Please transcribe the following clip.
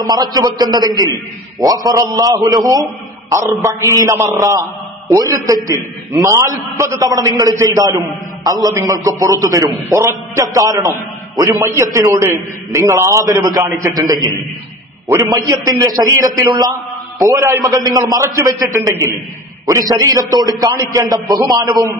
മറച്ചുവെക്കുന്നതെങ്കിൽ ഗഫറല്ലാഹു ലഹു 40 മറ, ഒരു തെറ്റിൽ 40 തവണ നിങ്ങൾ ചെയ്താലും അള്ള നിങ്ങൾക്ക് പുറത്തു തരും. ഒരൊറ്റ കാരണം, ഒരു മയ്യത്തിനോട് നിങ്ങൾ ആദരവ് കാണിച്ചിട്ടുണ്ടെങ്കിൽ, ഒരു മയ്യത്തിന്റെ ശരീരത്തിലുള്ള പോരായ്മകൾ നിങ്ങൾ മറച്ചു വെച്ചിട്ടുണ്ടെങ്കിൽ, ഒരു ശരീരത്തോട് കാണിക്കേണ്ട ബഹുമാനവും.